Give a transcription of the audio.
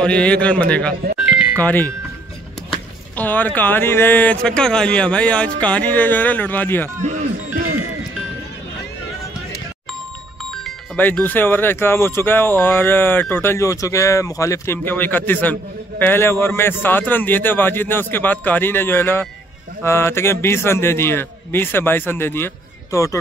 और ये 1 रन बनेगा। कारी, और कारी ने छक्का खा लिया भाई, आज कारी ने जो है ना लुटवा दिया। भाई दूसरे ओवर का इख्तिताम हो चुका है और टोटल जो हो चुके हैं मुखालिफ टीम के वो 31 रन। पहले ओवर में 7 रन दिए थे वाजिद ने, उसके बाद कारी ने जो है ना तकरीबन 20 रन दे दिए हैं, 20 से 22 रन दे दिए। तो।